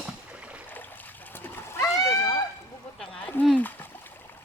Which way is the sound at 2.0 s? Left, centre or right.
Left.